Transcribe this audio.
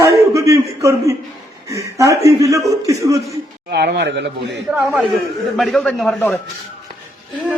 আঁই উগ্গো BNP কর্মী। আঁই বিএনপির লাই বহুত কিছু গইজ্জি। আরো মারি ফেলে বলি। আরো মারিবো। মেডিকেল যাই ন ফারে ডরে।